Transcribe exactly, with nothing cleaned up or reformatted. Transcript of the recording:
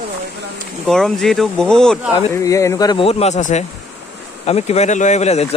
গৰম যিহেতু বহুত, আমি এনেকুৱাতে বহুত মাছ আছে, আমি কিবা এটা লৈ আহিবলৈ।